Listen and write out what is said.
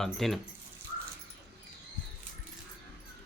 తిను.